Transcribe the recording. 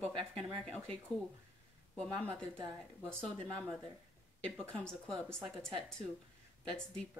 Both African American. Okay, cool. Well, my mother died. Well, so did my mother. It becomes a club. It's like a tattoo that's deeper.